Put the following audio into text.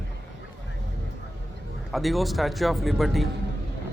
అదిగో statue of Liberty.